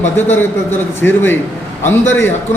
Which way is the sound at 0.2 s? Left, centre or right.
Left.